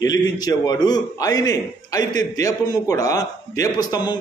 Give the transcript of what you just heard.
వెలిగించేవాడు ఆయనే. అయితే దీపము కూడా, దీపస్తంభం.